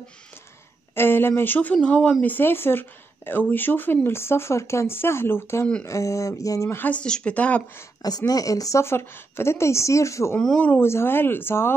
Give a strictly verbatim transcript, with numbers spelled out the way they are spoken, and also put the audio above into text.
آه، لما يشوف ان هو مسافر ويشوف ان السفر كان سهل وكان آه، يعني ما حسش بتعب أثناء السفر، فده تيسير في اموره وزوال صعاب.